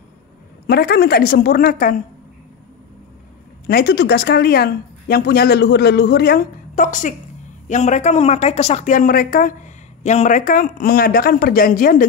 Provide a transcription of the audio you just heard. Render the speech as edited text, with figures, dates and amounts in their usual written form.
Mereka minta disempurnakan. Nah, itu tugas kalian yang punya leluhur-leluhur yang toksik, yang mereka memakai kesaktian mereka, yang mereka mengadakan perjanjian.